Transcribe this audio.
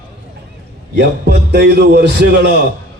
75 ವರ್ಷಗಳ.